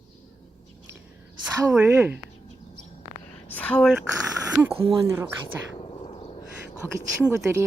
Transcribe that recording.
서울 큰 공원으로 가자. 거기 친구들이.